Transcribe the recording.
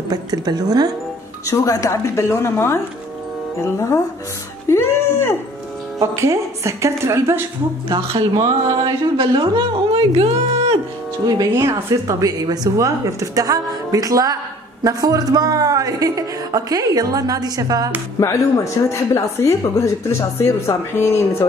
ثبت البالونة، شوفوا قاعدة اعبي البالونة ماي. يلا yeah. Okay سكرت العلبة، شوفوا داخل ماي، شوفوا البالونة، oh my God. شوفوا يبين عصير طبيعي، بس هو يوم تفتحه بيطلع نافورة ماي. Okay يلا نادي شفا. معلومة، شفا تحب العصير، بقولها جبت لك عصير وسامحيني اني.